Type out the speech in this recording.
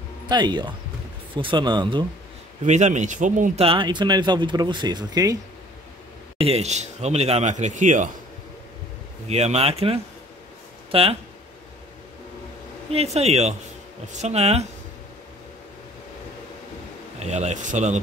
Tá aí, ó. Funcionando perfeitamente. Vou montar e finalizar o vídeo pra vocês, ok? Gente, vamos ligar a máquina aqui, ó. Liguei a máquina, tá? E é isso aí, ó. Vai funcionar. Aí ela vai funcionando.